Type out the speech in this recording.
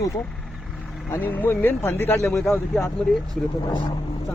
होतो आणि मग मेन फांदी काढल्यामुळे काय होतं की आतमध्ये सूर्यप्रकाश.